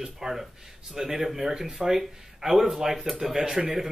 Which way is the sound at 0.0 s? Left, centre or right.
Centre.